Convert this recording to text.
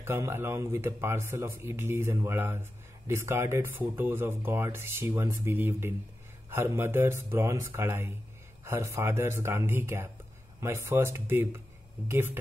Come along with a parcel of idlis and vadas, discarded photos of gods she once believed in, her mother's bronze kadai, her father's Gandhi cap, my first bib, gift.